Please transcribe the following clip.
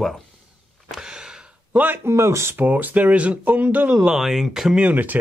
Well. Like most sports, there is an underlying community.